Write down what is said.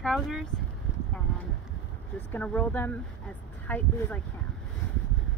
Trousers, and just gonna roll them as tightly as I can.